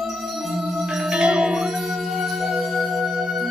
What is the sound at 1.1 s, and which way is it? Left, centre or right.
Marimba, right.